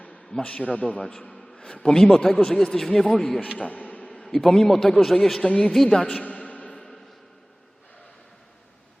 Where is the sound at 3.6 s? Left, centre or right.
Left.